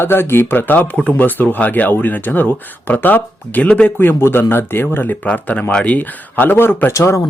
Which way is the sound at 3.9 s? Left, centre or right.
Left.